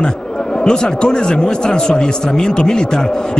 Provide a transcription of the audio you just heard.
Los halcones demuestran su adiestramiento militar.